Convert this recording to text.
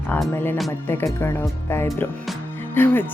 ಆಮೇಲೆ ನಮ್ಮ ಅತ್ತೆ ಕರ್ಕೊಂಡು ಹೋಗ್ತಾಯಿದ್ರು. ನಮ್ಮ.